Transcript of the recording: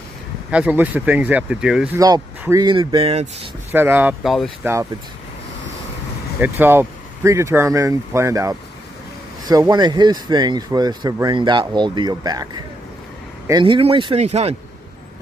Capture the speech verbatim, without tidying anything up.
Has a list of things they have to do. This is all pre in advance, set up, all this stuff. It's, it's all predetermined, planned out. So one of his things was to bring that whole deal back. And he didn't waste any time.